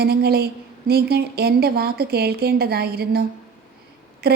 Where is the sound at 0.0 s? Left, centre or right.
Right.